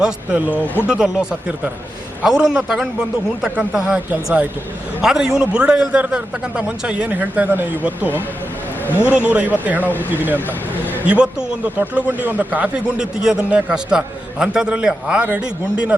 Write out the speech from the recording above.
ರಸ್ತೆಯಲ್ಲೋ ಗುಡ್ಡದಲ್ಲೋ ಸತ್ತಿರ್ತಾರೆ. ಅವರನ್ನು ತಗೊಂಡು ಬಂದು ಹೂಣ್ತಕ್ಕಂತಹ ಕೆಲಸ ಆಯಿತು. ಆದರೆ ಇವನು ಬುರುಡೆ ಇಲ್ಲದೆ ಇರ್ತಕ್ಕಂಥ ಮನುಷ್ಯ ಏನು ಹೇಳ್ತಾ ಇದ್ದಾನೆ, ಇವತ್ತು 100-150 ಹೆಣ ಹೂತಿದ್ದೀನಿ ಅಂತ. ಇವತ್ತು ಒಂದು ತೊಟ್ಲು ಗುಂಡಿ, ಒಂದು ಕಾಫಿ ಗುಂಡಿ ತೆಗಿಯೋದನ್ನೇ ಕಷ್ಟ. ಅಂಥದ್ರಲ್ಲಿ 6 ಅಡಿ ಗುಂಡಿನ.